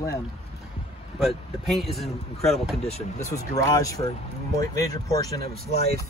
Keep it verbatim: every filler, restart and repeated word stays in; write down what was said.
But the paint is in incredible condition. This was garage for a major portion of its life.